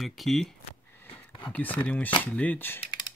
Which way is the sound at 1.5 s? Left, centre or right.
Centre.